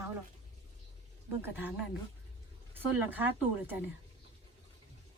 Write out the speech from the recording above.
าวหรอก เบิ่งกระถางนั่นดู ส้นหลังคาตู้เลยจ้ะเนี่ย